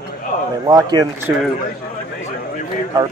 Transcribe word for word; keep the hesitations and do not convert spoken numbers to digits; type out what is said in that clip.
They lock into our